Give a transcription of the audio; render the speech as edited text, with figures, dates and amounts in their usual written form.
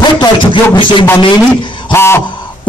Hogy tartsuk jogviszonyban nénit, ha